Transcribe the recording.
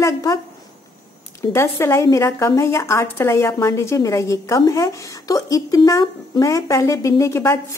लगभग 10 सिलाई मेरा कम है या 8 सिलाई आप मान लीजिए मेरा ये कम है। तो इतना मैं पहले बिनने के बाद।